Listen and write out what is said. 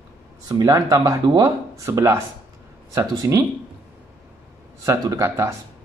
9 tambah 2, 11. Satu sini, satu dekat atas.